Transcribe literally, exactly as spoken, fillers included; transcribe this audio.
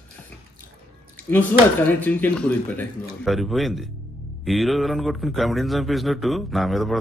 నువ్వు కానీ చిన్న చిన్న పూరీలు పెట్టేసినావు. సరిపోయింది. హీరో విలన్ కొట్టుకుని కమెడీని చంపేసినట్టు నా మీద.